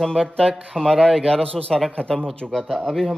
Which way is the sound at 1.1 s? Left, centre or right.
Centre.